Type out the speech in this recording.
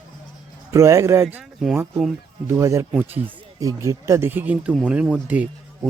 প্রয়াগরাজ মহাকুম্ভ 2025 এই গেটটা দেখে কিন্তু মনের মধ্যে।